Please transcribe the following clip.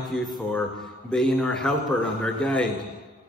You for being our helper and our guide.